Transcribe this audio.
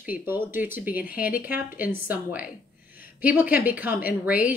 People due to being handicapped in some way. People can become enraged.